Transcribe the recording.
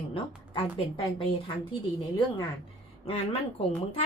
เนาะการเปลี่ยนแปลงไปในทางที่ดีในเรื่องงาน งานมั่นคงบางท่าน